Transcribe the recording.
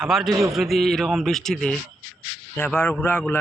আবার যদি উপরেদি এরকম বৃষ্টি দেয়, তে আবার পুরাগুলা।